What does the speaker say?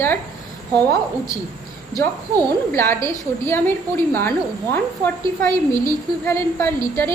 হওয়া উচিত। যখন ব্লাডে সোডিয়ামের পরিমাণ 145 মিলি ইকুইভ্যালেন্ট পার লিটারের।